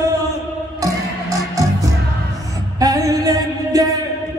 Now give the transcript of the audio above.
Ellerinde.